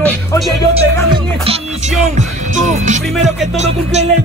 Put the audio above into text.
Oye, yo te gano en esta misión. Tú, primero que todo, cumple.